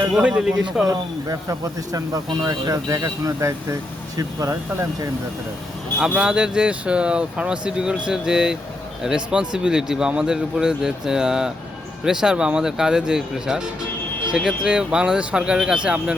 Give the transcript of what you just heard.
মহিলা লীগের কোনো ব্যবসা প্রতিষ্ঠান বা কোনো একটা দেখাশোনার দায়িত্বে শিফট করা হয়, তাহলে আমি সেখানে যেতে রাজি। আপনাদের যে ফার্মাসিউটিক্যালসের যে রেসপন্সিবিলিটি বা আমাদের উপরে যে প্রেশার বা আমাদের কাজের যে প্রেশার, সেক্ষেত্রে বাংলাদেশ সরকারের কাছে আপনার